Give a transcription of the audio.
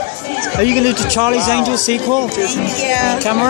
Are you going to do Charlie's Angels sequel? Yeah. Camera?